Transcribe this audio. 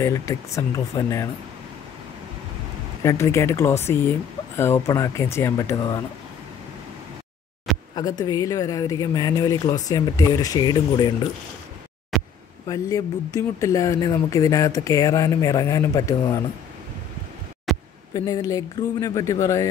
Electric sunroof തന്നെയാണ്. ഇലക്ട്രിക്കായിട്ട് close ചെയ്യുകയും open ആക്കുകയും ചെയ്യാൻ പറ്റുന്നതാണ്. അകത്ത് വെയിൽ വരാതിരിക്കാൻ മാനുവലി ക്ലോസ് ചെയ്യാൻ പറ്റിയ ഒരു ഷെയ്ഡും കൂടെയുണ്ട്. വലിയ ബുദ്ധിമുട്ടില്ലാതെ തന്നെ നമുക്കിതിനകത്ത് കയറാനും ഇറങ്ങാനും പറ്റുന്നതാണ്. പിന്നെ ഇത് ലെഗ് റൂമിനെ പറ്റി.